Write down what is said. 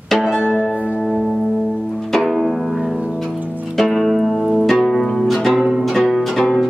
(no speech)